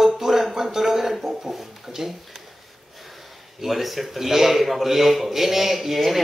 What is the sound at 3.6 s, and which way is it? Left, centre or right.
Speech, centre.